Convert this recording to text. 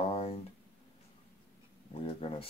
Bind. We are going to